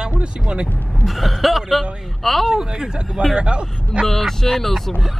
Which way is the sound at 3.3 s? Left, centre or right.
Right.